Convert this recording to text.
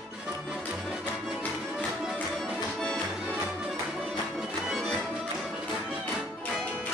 (no speech)